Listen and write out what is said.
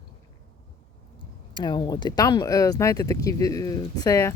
От, і там, знаєте, такі, це.